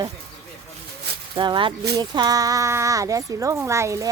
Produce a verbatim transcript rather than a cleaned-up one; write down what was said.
สวัสดีค่ะ เดี๋ยวสิลงไล่แล้ว